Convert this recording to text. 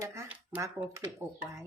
นะคะ mark ตรงปีกอกไว้